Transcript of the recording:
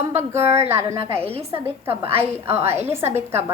Girl, lalo na kay Elizabeth Caba, ay, oo, Elizabeth.